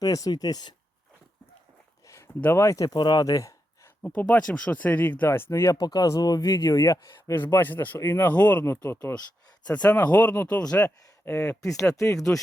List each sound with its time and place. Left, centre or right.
0.0 s speech: left
2.0 s a sound: left
2.4 s speech: left
2.6 s speech: left
4.2 s speech: centre
5.5 s speech: left
5.8 s speech: left
7.3 s speech: left
9.7 s speech: centre
11.3 s speech: left